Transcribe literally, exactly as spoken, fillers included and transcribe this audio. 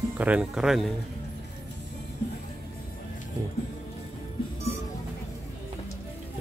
Keren-keren ini. Hmm.